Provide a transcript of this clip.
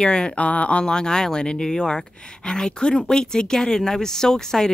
Here on Long Island in New York, and I couldn't wait to get it, and I was so excited.